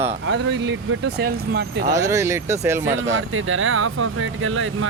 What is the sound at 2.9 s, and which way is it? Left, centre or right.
Speech, right.